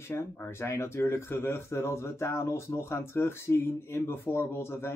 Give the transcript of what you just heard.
Er zijn natuurlijk geruchten dat we Thanos nog gaan terugzien in bijvoorbeeld Avengers.